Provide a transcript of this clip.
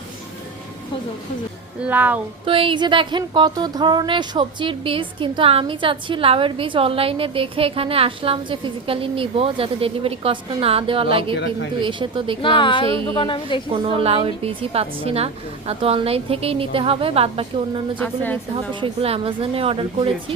খোঁজো খোঁজো লাউ। তো এই যে দেখেন কত ধরনের সবজির বীজ, কিন্তু আমি চাচ্ছি লাউয়ের বীজ। অনলাইনে দেখে এখানে আসলাম যে ফিজিক্যালি নিব, যাতে ডেলিভারি কস্টটা না দেওয়া লাগে, কিন্তু এসে তো দেখলাম সেই দোকানে আমি দেখেছি কোনো লাউয়ের বীজই পাচ্ছি না। তো অনলাইন থেকেই নিতে হবে, বাদ বাকি অন্যান্য যেগুলো নিতে হবে সেগুলো অ্যামাজনে অর্ডার করেছি।